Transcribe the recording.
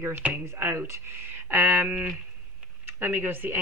Things out. Let me go see.